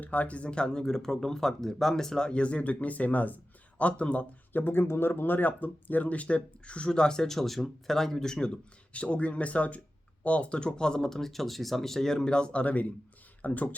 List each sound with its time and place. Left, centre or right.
0.0 s speech: left
4.5 s speech: left; by 8.5 s centre
8.9 s speech: left